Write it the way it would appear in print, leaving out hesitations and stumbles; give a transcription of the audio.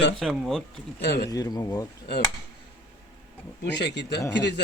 80 volt, 220 volt. Evet. Bu şekilde prize.